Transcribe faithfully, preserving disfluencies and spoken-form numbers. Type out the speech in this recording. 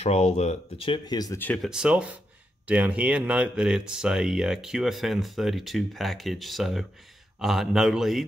Control the, the chip. Here's the chip itself down here. Note that it's a uh, Q F N thirty-two package, so uh, no leads.